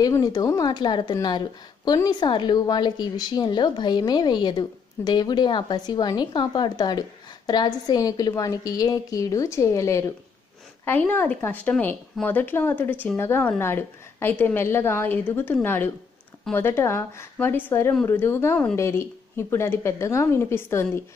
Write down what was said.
దేవునితో మాట్లాడుతున్నారు. కొన్నిసార్లు వాళ్ళకి ఈ విషయంలో భయమే వెయ్యదు. దేవుడే ఆ పసివాణ్ణి కాపాడుతాడు. రాజసైనికులు వానికి ఏ కీడు చేయలేరు. అయినా అది కష్టమే. మొదట్లో అతడు చిన్నగా ఉన్నాడు. అయితే మెల్లగా ఎదుగుతున్నాడు. మొదట వాడి స్వరం మృదువుగా ఉండేది. ఇప్పుడు అది పెద్దగా వినిపిస్తోంది.